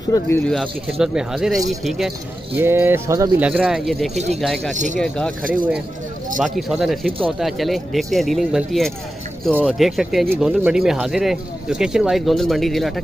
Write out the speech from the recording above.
खूबसूरत व्यू आपकी खिदमत में हाजिर है जी। ठीक है, ये सौदा भी लग रहा है, ये देखिए जी गाय का। ठीक है, गाय खड़े हुए हैं, बाकी सौदा नसीब का होता है। चलें देखते हैं डीलिंग बनती है तो देख सकते हैं जी। गोंदल मंडी में हाजिर हैं, लोकेशन वाइज गोंदल मंडी ज़िला अटक।